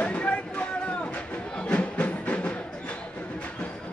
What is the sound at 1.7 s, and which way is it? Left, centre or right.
Music, left.